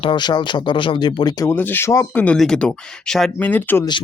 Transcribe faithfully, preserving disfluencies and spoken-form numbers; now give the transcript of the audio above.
আঠারো সাল, সতেরো সাল যে পরীক্ষাগুলো আছে সব কিন্তু লিখিত, ষাট মিনিট চল্লিশ।